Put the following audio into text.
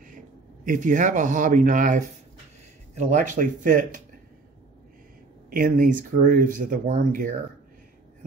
If you have a hobby knife, it'll actually fit in these grooves of the worm gear. And